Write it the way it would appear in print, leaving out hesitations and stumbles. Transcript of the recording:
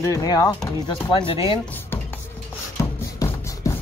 Do now, you just blend it in.